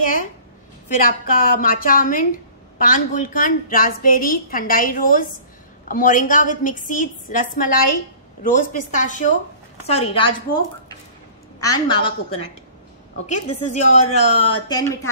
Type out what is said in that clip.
है, फिर आपका matcha almond, paan gulkand, raspberry, thandai rose, moringa with mix seeds, rasmalai, rose pistachio, sorry rajbhog and mawa coconut. Okay, this is your 10 mithai.